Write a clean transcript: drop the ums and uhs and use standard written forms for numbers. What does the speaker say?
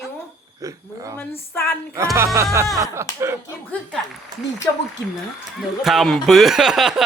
มือมันสั่นค่ะ กินคือกัน นี่เจ้าบ่กินนะเดี๋ยวก็ ทำเพื่อ